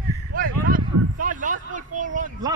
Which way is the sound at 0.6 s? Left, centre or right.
Right.